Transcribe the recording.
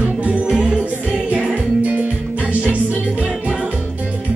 Louwe Seyè, ak chak souf mwen pran.